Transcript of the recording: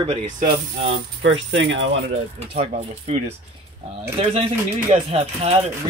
Everybody, so first thing I wanted to talk about with food is if there's anything new you guys have had.